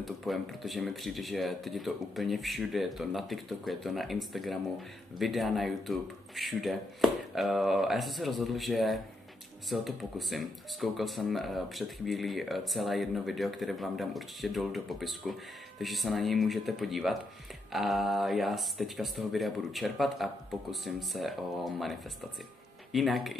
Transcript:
Pojem, protože mi přijde, že teď je to úplně všude, je to na TikToku, je to na Instagramu, videa na YouTube, všude. A já jsem se rozhodl, že se o to pokusím. Zkoukal jsem před chvílí celé jedno video, které vám dám určitě dolů do popisku, takže se na něj můžete podívat. A já teďka z toho videa budu čerpat a pokusím se o manifestaci. Jinak.